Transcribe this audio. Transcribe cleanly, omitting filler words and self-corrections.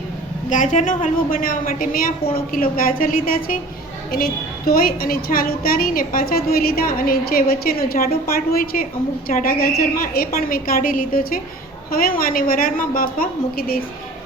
ગાજરનો હલવો બનાવવા માટે મેં આ 0.75 કિલો ગાજર લીધા છે. એને ધોઈ અને છાલ ઉતારીને પાછા ધોઈ લીધા અને જે વચ્ચેનો જાડો પાર્ટ હોય છે અમુક જાડા ગાજરમાં, એ પણ મેં કાઢી લીધો છે. હવે હું આને વરાળમાં બાફવા મૂકી દઈશ.